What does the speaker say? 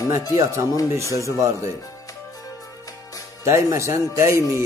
Rəhmətli atamın bir sözü vardı. Dəyməsən dəyməyib.